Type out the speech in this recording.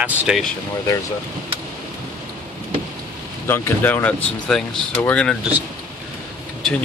Station where there's a Dunkin' Donuts and things. So we're gonna just continue.